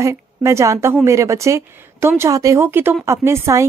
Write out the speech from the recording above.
है। मैं जानता हूँ मेरे बच्चे, तुम चाहते हो कि तुम अपने साईं।